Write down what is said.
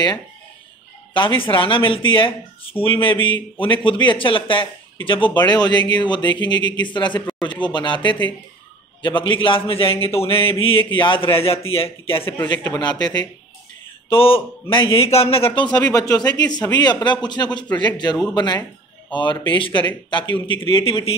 हैं। काफ़ी सराहना मिलती है स्कूल में भी, उन्हें खुद भी अच्छा लगता है कि जब वो बड़े हो जाएंगे वो देखेंगे कि किस तरह से प्रोजेक्ट वो बनाते थे। जब अगली क्लास में जाएंगे तो उन्हें भी एक याद रह जाती है कि कैसे प्रोजेक्ट बनाते थे। तो मैं यही कामना करता हूँ सभी बच्चों से कि सभी अपना कुछ ना कुछ प्रोजेक्ट ज़रूर बनाएं और पेश करें, ताकि उनकी क्रिएटिविटी।